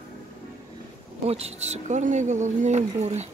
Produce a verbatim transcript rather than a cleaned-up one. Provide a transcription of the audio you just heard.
Очень шикарные головные уборы.